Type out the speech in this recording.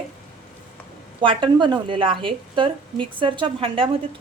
वाटण बनवलेलं आहे. तर मिक्सरच्या भांड्यामध्ये.